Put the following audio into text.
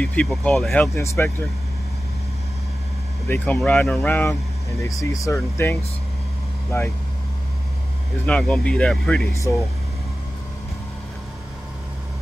People call the health inspector. If they come riding around and they see certain things, like, it's not gonna be that pretty. So.